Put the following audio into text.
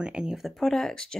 On any of the products, just